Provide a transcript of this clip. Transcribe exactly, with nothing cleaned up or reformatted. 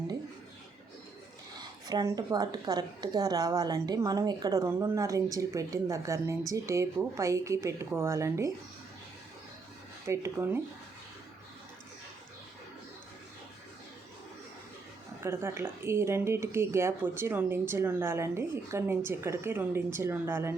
Front part కరెక్ట్గా రావాలంటే మనం ఇక్కడ రెండున్నర ఇంచులు పెట్టిన దగ్గర నుంచి టేపు పైకి పెట్టుకోవాలండి. పెట్టుకొని అక్కడికి అట్లా ఈ రెండింటికి గ్యాప్ వచ్చి రెండు ఇంచులు ఉండాలండి. ఇక్కడ నుంచి ఇక్కడికి రెండు ఇంచులు ఉండాలండి.